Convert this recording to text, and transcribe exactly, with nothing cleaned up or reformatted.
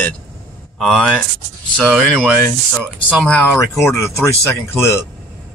All right. So anyway, so somehow I recorded a three second clip.